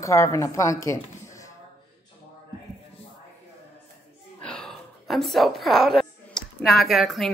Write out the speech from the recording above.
Carving a pumpkin. I'm so proud of. Now I got to clean.